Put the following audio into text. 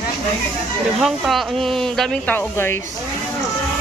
Ang daming tao, guys.